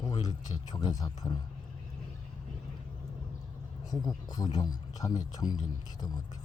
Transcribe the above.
5일째 조계사포로 호국구종 참회 정진 기도법회.